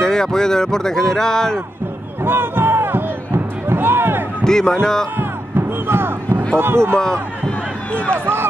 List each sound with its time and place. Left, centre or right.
0.0 s speech: centre
2.2 s music: right
4.5 s speech: centre
5.9 s speech: right
7.0 s speech: centre
8.1 s speech: right